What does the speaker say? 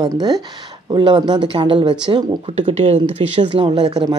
வந்து உள்ளே வந்து அந்த கேண்டில் வச்சு குட்டி குட்டி இந்த ஃபிஷ்ஷஸ்லாம் உள்ளே இருக்கிற மாதிரி.